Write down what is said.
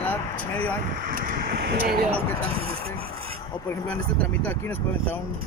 Medio año. Medio. Que tanto esté. O por ejemplo en este tramito aquí nos puede aventar un